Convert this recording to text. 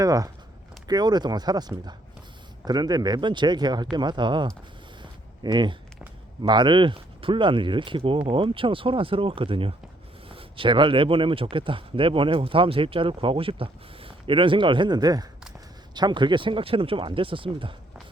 제가 꽤 오랫동안 살았습니다. 그런데 매번 재계약할 때마다 말을 분란을 일으키고 엄청 소란스러웠거든요. 제발 내보내면 좋겠다, 내보내고 다음 세입자를 구하고 싶다, 이런 생각을 했는데 참 그게 생각처럼 좀 안 됐었습니다.